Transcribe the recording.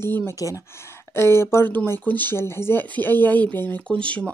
ليه مكانة. برضو ما يكونش الحذاء فيه اي عيب، يعني ما يكونش.